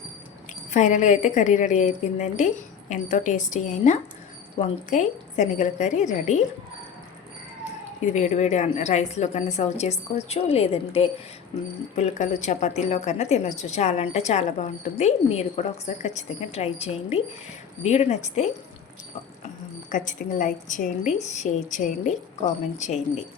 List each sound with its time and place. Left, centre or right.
0.7 s speech: left
8.1 s a woman's voice: left
19.9 s speech: left